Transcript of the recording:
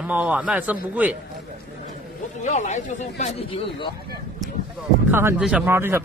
猫啊，卖真不贵。我主要来就是卖这几个鹅。看看你这小猫，这小。